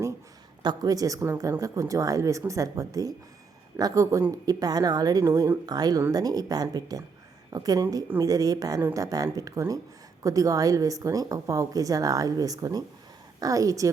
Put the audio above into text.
తక్కువే చేసుకున్నాం కనుక కొంచెం ఆయిల్ వేసుకుని సరిపోద్ది. నాకు కొంచెం ఈ pan already oil ఉందని ఈ ప్యాన్ పెట్టాను. ఓకేనండి, మీ దగ్గర ఏ ప్యాన్ ఉంటే ఆ ప్యాన్ పెట్టుకొని కొద్దిగా ఆయిల్ వేసుకొని ఒక పావు కేజీ అలా ఆయిల్ వేసుకొని ఈ.